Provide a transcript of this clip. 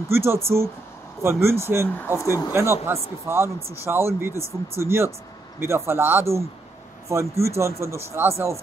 Güterzug von München auf den Brennerpass gefahren, um zu schauen, wie das funktioniert mit der Verladung von Gütern von der Straße auf